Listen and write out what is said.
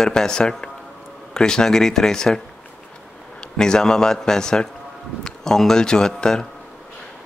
65, Krishnagiri 63, Nizamabad 65, Ongole 74।